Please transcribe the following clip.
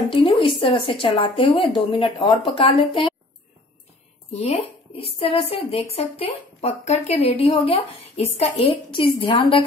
Continue इस तरह से चलाते हुए 2 मिनट और पका लेते हैं। ये इस तरह से देख सकते हैं पक कर के रेडी हो गया। इसका एक चीज ध्यान रख।